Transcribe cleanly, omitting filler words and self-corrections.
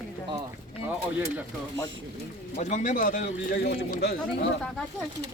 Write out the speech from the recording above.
예, 그 마지막 멤버들 우리 여기 오신 분들. 다 같이 하십니다.